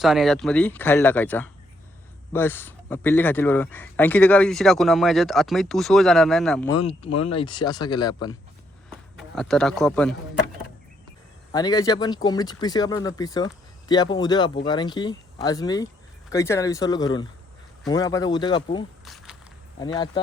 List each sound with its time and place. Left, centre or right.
0.0 s speech: centre
6.7 s speech: centre
8.9 s speech: centre
11.5 s speech: centre
19.0 s a sound: centre
19.8 s speech: centre